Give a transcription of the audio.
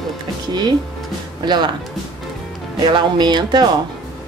Vou botar aqui, olha lá. Ela aumenta, ó.